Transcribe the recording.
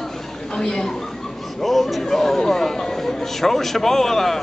Oh yeah. Show Tshibola. Show Tshibola.